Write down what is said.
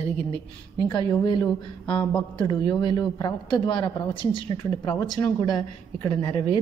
జరిగింది. ఇంకా యోవేలు భక్తుడు, యోవేలు ప్రవక్త ద్వారా ప్రవచించినటువంటి ప్రవచనం కూడా ఇక్కడ నెరవేరి.